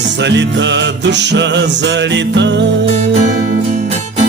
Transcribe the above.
Заліта душа, заліта.